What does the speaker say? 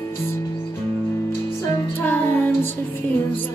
Sometimes it feels.